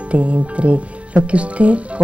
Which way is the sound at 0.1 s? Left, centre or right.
Right.